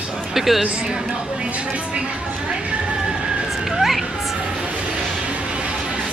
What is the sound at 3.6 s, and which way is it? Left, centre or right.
Music, centre.